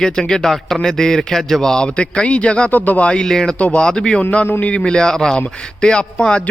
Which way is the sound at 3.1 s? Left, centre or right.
Centre.